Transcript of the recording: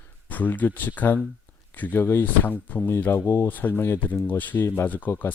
불규칙한 규격의 상품이라고 설명해 드리는 것이 맞을 것 같습니다.